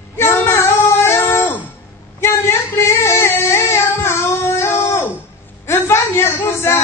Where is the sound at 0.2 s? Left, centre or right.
Left.